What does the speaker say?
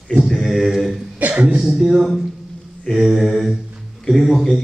En ese sentido, creemos que hay